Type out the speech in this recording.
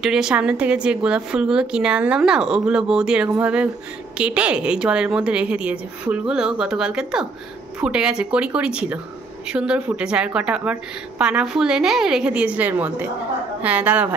ভিক্টোরিয়ার সামনে থেকে যে গোলাপ ফুলগুলো কিনে আনলাম না, ওগুলো বৌদি এরকমভাবে কেটে এই জলের মধ্যে রেখে দিয়েছে। ফুলগুলো গতকালকে তো ফুটে গেছে, কড়ি কড়ি ছিল, সুন্দর ফুটেছে। আর কটা আবার পানা ফুল এনে রেখে দিয়েছিল এর মধ্যে। হ্যাঁ দাদা ভাই।